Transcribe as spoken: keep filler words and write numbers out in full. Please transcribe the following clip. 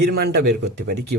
এর মানটা বের করতে পারি কি।